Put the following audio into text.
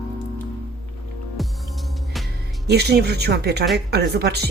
Jeszcze nie wrzuciłam pieczarek, ale zobaczcie,